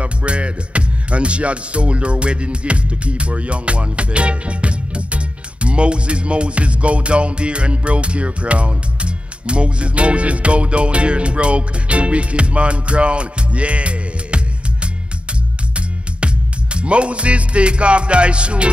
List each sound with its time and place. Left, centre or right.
0.0 s music: right
16.7 s music: right